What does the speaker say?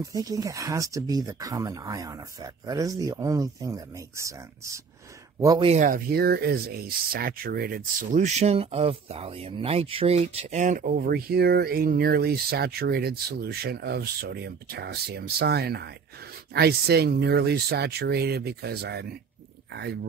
I'm thinking it has to be the common ion effect. That is the only thing that makes sense. What we have here is a saturated solution of thallium nitrate, and over here a nearly saturated solution of sodium potassium cyanide. I say nearly saturated because I